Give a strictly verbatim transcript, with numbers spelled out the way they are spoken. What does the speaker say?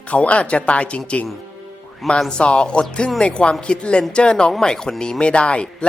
เขาอาจจะตายจริง ๆ มานซออดทึ่งในความคิดเรนเจอร์น้องใหม่คนนี้ไม่ได้